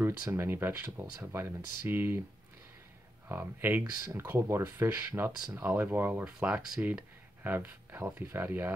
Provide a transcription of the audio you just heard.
Fruits and many vegetables have vitamin C. Eggs and cold water fish, nuts and olive oil or flaxseed have healthy fatty